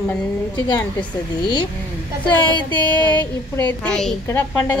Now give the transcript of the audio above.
మంచిగా అనిపిస్తుంది. సో అయితే ఇప్పుడైతే ఇక్కడ పండగ.